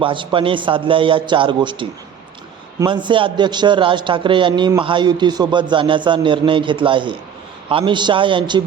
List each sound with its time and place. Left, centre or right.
0.0 s a man's voice: right